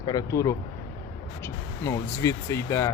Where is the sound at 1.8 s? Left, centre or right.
Centre.